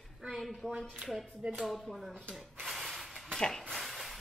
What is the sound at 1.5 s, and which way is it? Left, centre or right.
Speech, centre.